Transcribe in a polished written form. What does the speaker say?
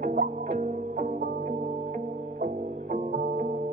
(no speech)